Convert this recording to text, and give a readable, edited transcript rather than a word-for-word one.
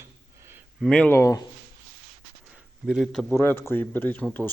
Мило, беріть табуретку і беріть мотузку.